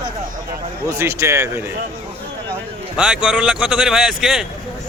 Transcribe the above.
25 টাকা করে। ভাই করলা কত করে ভাই আজকে?